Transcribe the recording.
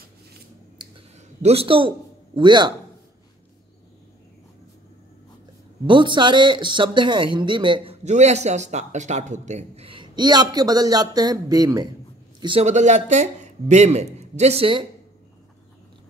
दोस्तों वेयर बहुत सारे शब्द हैं हिंदी में जो ऐसे स्टार्ट होते हैं, ये आपके बदल जाते हैं बे में। किसमें बदल जाते हैं? बे में। जैसे।